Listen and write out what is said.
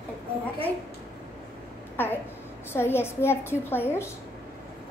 Okay. Alright, so yes, we have two players.